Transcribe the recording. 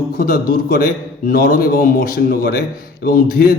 রুক্ষতা দূর করে, নরম এবং মসৃণ করে এবং ধীরে।